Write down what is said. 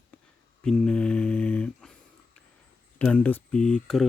പിന്നെ രണ്ട് സ്പീക്കർ.